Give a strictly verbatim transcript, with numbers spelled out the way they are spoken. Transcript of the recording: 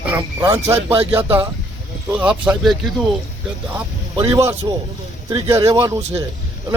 પ્રાંત સાહેબ પાસે ગયા હતા તો આપ સાહેબે કીધું કે આપ પરિવાર છો તરીકે રહેવાનું છે અને.